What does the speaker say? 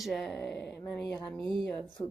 Ma meilleure amie,